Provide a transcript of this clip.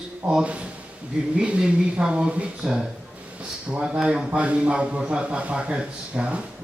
Od gminy Michałowice składają pani Małgorzata Pachecka.